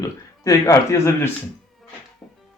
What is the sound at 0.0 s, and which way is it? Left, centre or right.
A man's voice, left.